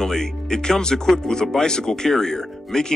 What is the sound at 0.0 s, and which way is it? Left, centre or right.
Speech, centre.